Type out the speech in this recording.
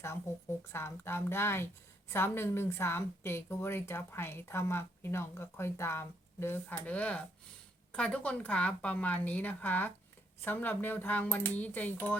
3663 ตามได้ 3113 เจก็บ่ได้จับให้ถ้ามักพี่น้องก็ค่อยตามเด้อค่ะเด้อ ค่ะทุกคนค่ะประมาณนี้นะคะสำหรับแนวทางวันนี้ใจก็